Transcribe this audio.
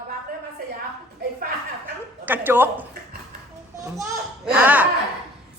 ระวังเด้อมาสยามไฟฟ้าทั้ง กระจก อ่า